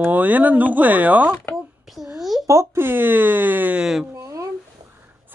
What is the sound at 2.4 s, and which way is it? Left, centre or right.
Speech, right.